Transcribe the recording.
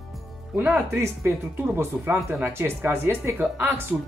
Un alt risc pentru turbosuflantă în acest caz este că axul